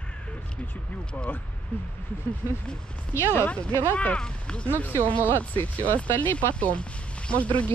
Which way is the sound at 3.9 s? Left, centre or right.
Left.